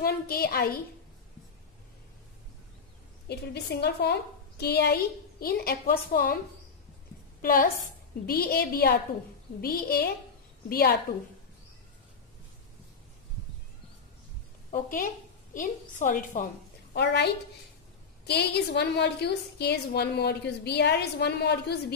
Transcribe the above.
One Ki, it will be single form, Ki in aqueous form plus BaBr2, BaBr2, okay, in solid form. Alright, K is one molecules, K is one molecules, Br is one molecules,